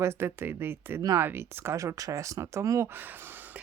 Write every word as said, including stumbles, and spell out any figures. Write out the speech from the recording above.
Без дитини йти, навіть, скажу чесно. Тому.